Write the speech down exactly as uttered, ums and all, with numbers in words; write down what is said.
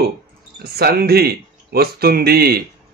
సంధి వస్తుంది.